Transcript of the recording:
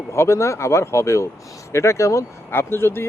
হবে না, আবার হবেও। এটা কেমন? আপনি যদি